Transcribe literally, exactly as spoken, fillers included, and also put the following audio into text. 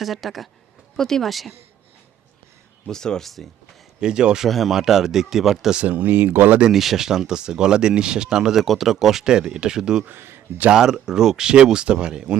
হাজার টাকা প্রতি মাসে। বুঝতে পারছি। এই যে অসহায় মাটার দেখতে পারতেছেন, উনি গলা দিয়ে নিঃশ্বাস টানতেছে। গলা দিয়ে নিঃশ্বাস টানা যে কতটা কষ্টের, এটা শুধু যার রোগ সে বুঝতে পারে। উনি।